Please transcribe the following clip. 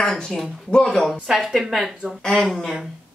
Anzi, voto 7,5. N.